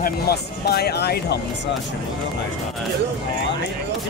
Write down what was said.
係 must buy items 啊，全部都係。係。